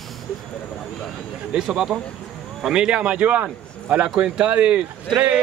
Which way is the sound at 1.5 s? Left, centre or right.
Centre.